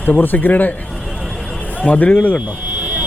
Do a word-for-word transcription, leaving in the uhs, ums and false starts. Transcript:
ഫത്തേപൂർ സിക്രിയുടെ മതിലുകൾ കണ്ടോ?